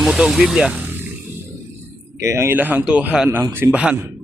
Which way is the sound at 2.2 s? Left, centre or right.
Right.